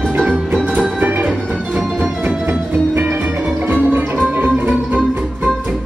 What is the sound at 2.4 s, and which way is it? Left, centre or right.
Music, right.